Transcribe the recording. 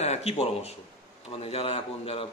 হ্যাঁ, কি পরামর্শ, মানে যারা এখন যারা।